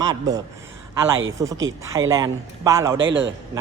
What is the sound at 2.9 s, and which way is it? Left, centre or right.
Speech, right.